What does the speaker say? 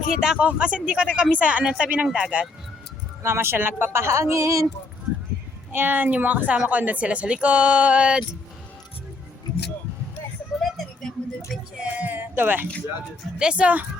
Kita ko kasi hindi ko kami sa ano, tabi ng dagat. Mamasyal, nagpapahangin. Ayan, yung mga kasama ko andun sila sa likod. Dove? Adesso.